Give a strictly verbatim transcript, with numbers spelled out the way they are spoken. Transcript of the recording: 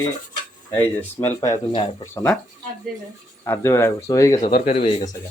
এই যে স্মেল পায়া তুমি আয় পড়ছো না? আর দেবে। আর দেবে আয় পড়ছো, হয়ে গেছে তরকারি, হয়ে গেছে।